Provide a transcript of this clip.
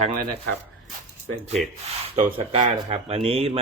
ครั้งแล้วนะครับ เป็นเพจโตซาก้านะครับวันนี้มา